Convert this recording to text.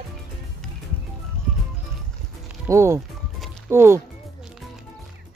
Oh. Oh.